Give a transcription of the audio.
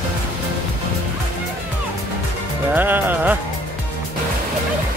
Ya.